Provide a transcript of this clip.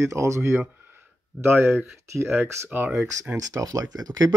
It also here, DIAC, TX, RX, and stuff like that. Okay, but